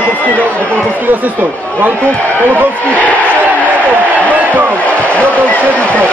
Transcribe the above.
Paluchowskiego asystą. Walków, Paluchowski, 4-1, knockout, knockout Siedlca.